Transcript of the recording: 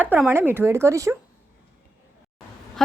પ્રમાણે મીઠું એડ કરીશું.